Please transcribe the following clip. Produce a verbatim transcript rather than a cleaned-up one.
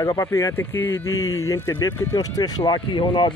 Agora pra Piranha tem que ir de M T B, porque tem uns trechos lá que Ronaldo.